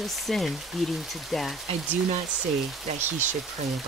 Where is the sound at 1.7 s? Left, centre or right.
Right.